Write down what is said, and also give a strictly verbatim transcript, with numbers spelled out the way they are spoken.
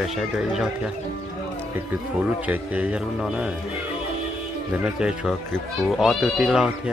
Sẽ đợi ra thế thì cứ phụ lúc trẻ thì lúc nó nè để nó chơi cho cứ phụ ở từ tí lâu thế.